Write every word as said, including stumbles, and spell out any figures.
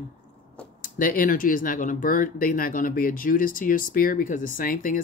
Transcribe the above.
That energy is not gonna burn. They're not gonna be a Judas to your spirit, because the same thing is